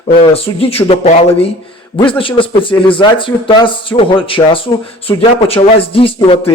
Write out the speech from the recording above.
Судді Чудопаловій визначено спеціалізацію, та з цього часу суддя почала здійснювати.